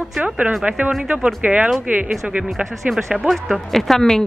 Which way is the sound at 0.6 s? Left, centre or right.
Right.